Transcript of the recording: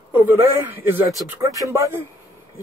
Over there is that subscription button.